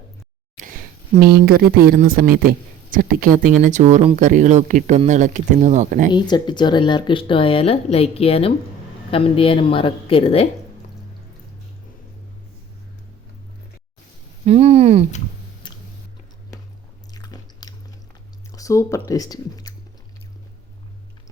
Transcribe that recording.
മീൻകറി തീരുന്ന സമയത്തെ ചട്ടിക്കകത്ത് ഇങ്ങനെ ചോറും കറികളും ഒക്കെ ഇട്ടൊന്ന് ഇളക്കി തിന്ന് നോക്കണേ. ഈ ചട്ടിച്ചോറ് എല്ലാവർക്കും ഇഷ്ടമായാൽ ലൈക്ക് ചെയ്യാനും കമൻറ്റ് ചെയ്യാനും മറക്കരുതേ. Super taste.